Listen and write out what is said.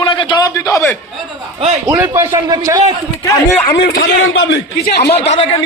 ওনাকে জবাব দিতে হবে। উনি পেশেন্ট দেখছে, আমি সাধারণ পাবলিক, আমার দাদাকে।